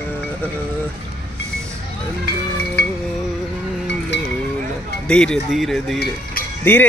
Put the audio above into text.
धीरे धीरे धीरे धीरे।